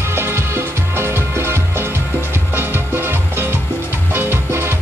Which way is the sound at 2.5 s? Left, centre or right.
Right.